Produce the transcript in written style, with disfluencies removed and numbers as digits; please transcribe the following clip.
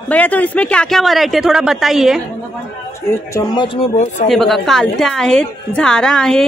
भैया, तो इसमें क्या क्या वैरायटी है, थोड़ा बताइए. ये चम्मच में बहुत सारे. हे बघा, कालथ्या आहेत, झारा आहे.